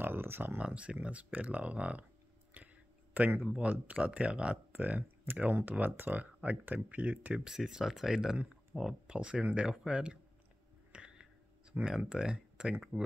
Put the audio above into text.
Allesammans, Simon spelar här. Tänkte bara uppdatera att jag har inte varit så aktiv på YouTube sista tiden av personliga skäl som jag inte tänker gå.